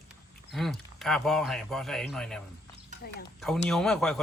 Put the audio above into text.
ค่าพอให้พอใส่หน่อยเนี่ยมัน ใช่ยัง เขาวเหนียวมากค่อย